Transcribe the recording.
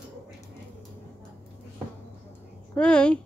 Эй.